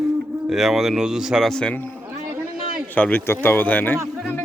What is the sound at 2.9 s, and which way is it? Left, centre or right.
Speech, left.